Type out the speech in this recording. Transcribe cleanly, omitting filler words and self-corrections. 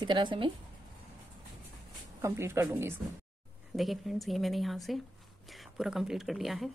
इसी तरह से मैं कंप्लीट कर लूँगी इसको। देखिए फ्रेंड्स, ये मैंने यहाँ से पूरा कंप्लीट कर लिया है।